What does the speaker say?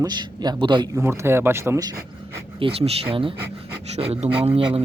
Ya bu da yumurtaya başlamış. Geçmiş yani. Şöyle dumanlayalım.